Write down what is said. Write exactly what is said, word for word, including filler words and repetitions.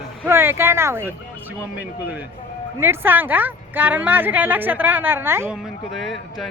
होय, काय नाव आहे? शिवम मेनकुदळे. नीट सांगा, कारण माझ्या काय लक्षात राहणार नाही. शिवम मेनकुदळे.